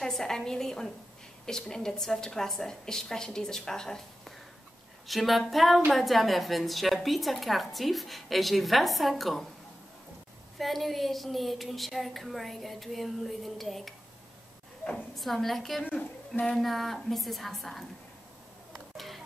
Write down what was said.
Heiße Emily und ich bin in der 12. Klasse. Ich spreche diese Sprache. Je m'appelle Madame Evans, j'habite à Cardiff et j'ai 25 ans. Fy enw i ydy Nia, dwi'n siarad Cymraeg a dwi ym mlwyddyn 10. Assalamu alaikum, मेरा नाम Mrs. Hassan.